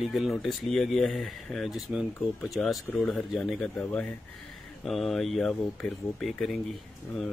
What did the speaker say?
Legal notice लिया गया है जिसमें उनको 50 करोड़ हर्जाने का दावा है, या वो फिर वो पे करेंगी।